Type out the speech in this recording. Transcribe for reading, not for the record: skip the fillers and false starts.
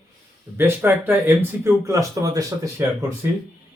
বেশ কয়েকটা MCQ class তোমাদের সাথে শেয়ার করছি।